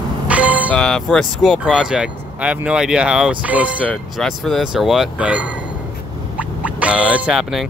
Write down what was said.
For a school project. I have no idea how I was supposed to dress for this or what, but it's happening.